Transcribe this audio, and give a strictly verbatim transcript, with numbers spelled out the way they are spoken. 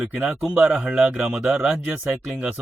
ತಾಲೂಕಿನ ಕುಂಬಾರಹಳ್ಳ ಗ್ರಾಮದ ರಾಜ್ಯ ಸೈಕ್ಲಿಂಗ್.